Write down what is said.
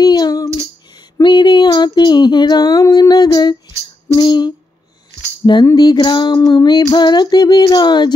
में, मेरे आते हैं रामनगर में। नंदीग्राम में भरत विराज।